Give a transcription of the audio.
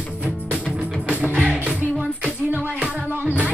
Kiss me once, 'cause you know I had a long night.